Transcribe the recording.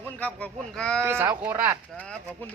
คุณครับขอบคุณครับ พี่สาวโคราช ครับขอบคุณ